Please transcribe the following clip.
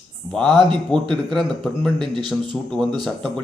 வாதி போட்டிருக்கிற அந்த பெர்மனன்ட் இன்ஜெக்ஷன் சூட்டு வந்து சட்டப்படி.